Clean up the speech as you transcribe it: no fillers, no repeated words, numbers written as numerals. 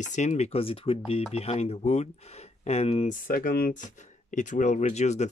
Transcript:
Seen because it would be behind the wood, and second, it will reduce the